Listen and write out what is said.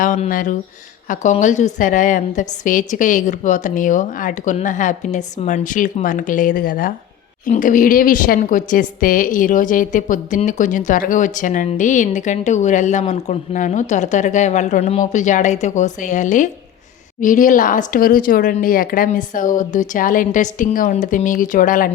ఉన్నారు? ఆ కొంగలు చూసారా ఎంత స్వేచ్ఛగా ఎగిరిపోతున్నాయో. వాటికున్న హ్యాపీనెస్ మనుషులకి మనకు లేదు కదా. ఇంకా వీడియో విషయానికి వచ్చేస్తే ఈరోజైతే పొద్దున్నే కొంచెం త్వరగా వచ్చానండి. ఎందుకంటే ఊరు వెళ్దాం అనుకుంటున్నాను. త్వరగా ఇవాళ 2 మోపులు జాడైతే కోసేయాలి. వీడియో లాస్ట్ వరకు చూడండి, ఎక్కడా మిస్ అవ్వద్దు. చాలా ఇంట్రెస్టింగ్గా ఉంటుంది మీకు చూడాలని.